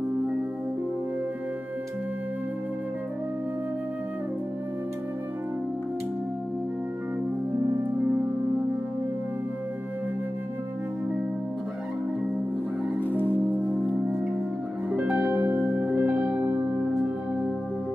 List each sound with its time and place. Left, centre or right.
8.0 s music: right
13.0 s music: left
13.7 s music: centre
16.6 s music: centre